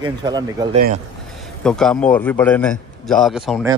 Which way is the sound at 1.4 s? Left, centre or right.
Centre.